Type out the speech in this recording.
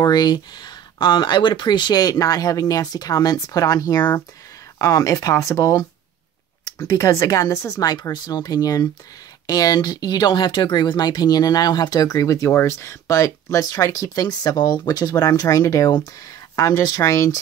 I would appreciate not having nasty comments put on here, if possible, because again, this is my personal opinion, and you don't have to agree with my opinion, and I don't have to agree with yours, but let's try to keep things civil, which is what I'm trying to do. I'm just trying